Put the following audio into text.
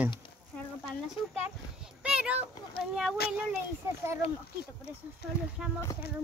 Cerro Pan de Azúcar, pero mi abuelo le dice Cerro Mosquito, por eso yo lo llamo Cerro.